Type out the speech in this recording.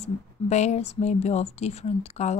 Bears may be of different colors.